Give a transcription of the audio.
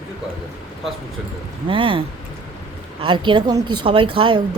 কিছু পাওয়া যায়, fast food centre. হ্যাঁ, আর কীরকম কি সবাই খায়?